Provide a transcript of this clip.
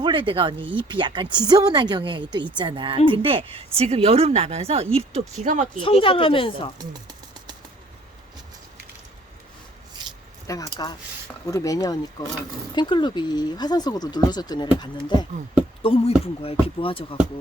더블레드가 언니 잎이 약간 지저분한 경향이 또 있잖아. 근데 지금 여름 나면서 잎도 기가 막히게 성장하면서. 깨끗해졌어. 내가 아까 우리 매니아 언니 거 핑클루비 화산석으로 눌러줬던 애를 봤는데 너무 이쁜 거야. 잎이 모아져갖고.